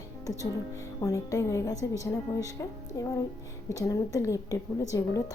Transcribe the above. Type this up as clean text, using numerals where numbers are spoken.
তো চলুন, অনেকটাই হয়ে গেছে বিছানা পরিষ্কার। এবার ওই বিছানার মধ্যে লেপ টেপগুলো যেগুলো।